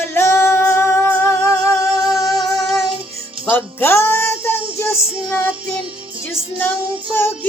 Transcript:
Pagkat ang Diyos natin, Diyos ng pag